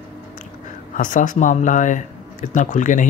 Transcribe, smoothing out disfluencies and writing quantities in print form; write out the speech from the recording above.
हसास मामला है, इतना खुल के नहीं।